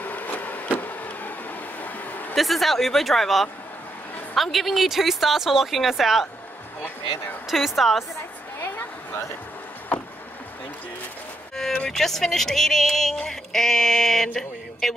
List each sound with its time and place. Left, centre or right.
0.0 s power windows: left
1.8 s a sound: left
2.3 s speech: centre
7.4 s speech: centre
8.5 s a sound: left
11.9 s speech: centre